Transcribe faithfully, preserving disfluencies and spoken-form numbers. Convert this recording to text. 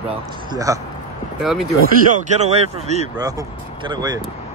Bro. Yeah. Here, let me do it. Yo, get away from me, bro. Get away.